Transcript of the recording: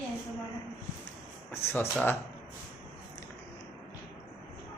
শশা।